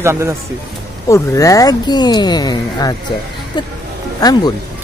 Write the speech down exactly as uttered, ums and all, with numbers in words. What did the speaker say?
জানতে চাচ্ছি। ও র্যাগিং, আচ্ছা। তো আমি বলি।